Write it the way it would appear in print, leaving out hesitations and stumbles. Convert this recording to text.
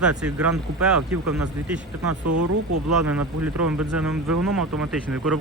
Це Grand Coupe, автівка у нас 2015 року, обладнана 2-літровим бензиновим двигуном, автоматичною коробкою.